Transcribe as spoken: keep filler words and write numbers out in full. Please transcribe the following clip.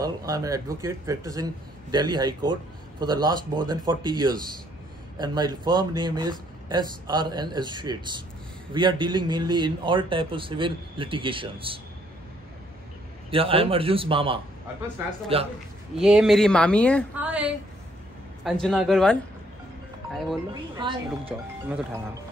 I am an advocate practicing Delhi High Court for the last more than forty years, and my firm name is S R N Associates. We are dealing mainly in all type of civil litigations. Yeah, I am Arjun's mama. Yeah. ये मेरी मामी है। Hi. Anjana Agarwal. हाय बोल लो। रुक जाओ, मैं तो उठाऊंगा।